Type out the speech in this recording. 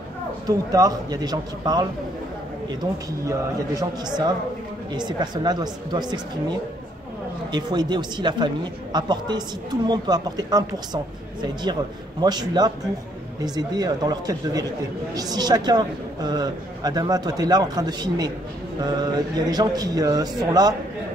Tôt ou tard, il y a des gens qui parlent et donc il y a des gens qui savent et ces personnes-là doivent s'exprimer. Et il faut aider aussi la famille, apporter, si tout le monde peut apporter 1%, c'est-à-dire, moi je suis là pour les aider dans leur quête de vérité. Si chacun, Adama, toi tu es là en train de filmer, il y a des gens qui sont là.